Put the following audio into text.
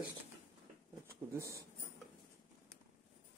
Let's go this.